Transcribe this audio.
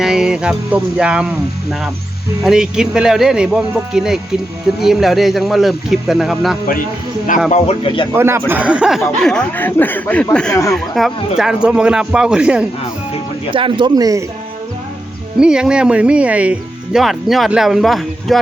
ไงครับ ต้มยำนะครับ อันนี้กินไปแล้วเด้นี่ บ่กินได้ กินจนอิ่มแล้วเด้ จังมาเริ่มคลิปกันนะครับนะ พอดีน้ำเปล่าคนก็เลี้ยง โอ้ น้ำ เปล่า ครับ จานสมบอกน้ำเปล่าก็เลี้ยง อ้าว คือคนเลี้ยง จานสมนี่ มีหยังแน่มื้อนี้ มีไอ้ยอดแล้วแม่นบ่ ยอด